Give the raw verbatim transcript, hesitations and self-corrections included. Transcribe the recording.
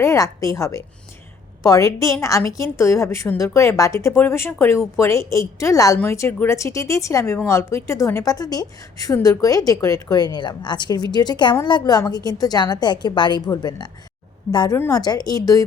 রাখতেই হবে। পরের দিন আমি কিন্তু এভাবে সুন্দর করে বাটিতে পরিবেশন করে উপরে একটু লাল মরিচের গুঁড়া ছিটিয়ে দিয়েছিলাম এবং অল্প একটু ধনেপাতা দিয়ে সুন্দর করে ডেকোরেট করে নিলাম। আজকের ভিডিওটা কেমন লাগলো আমাকে কিন্তু জানাতে একেবারেই ভুলবেন না। দারুণ মজার এই দই।